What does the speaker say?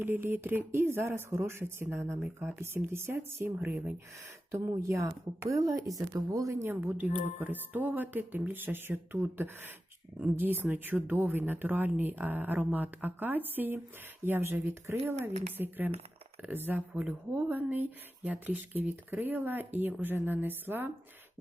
І зараз хороша ціна на мейкапі 77 гривень. Тому я купила і з задоволенням буду його використовувати, тим більше, що тут дійсно чудовий натуральний аромат акації. Я вже відкрила, він цей крем зафольгований, я трішки відкрила і вже нанесла.